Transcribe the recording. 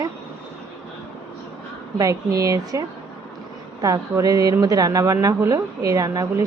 Bike নিয়ে এসে। তারপরে এর মধ্যে রান্নাবান্না হলো, এই রান্নাগুলি।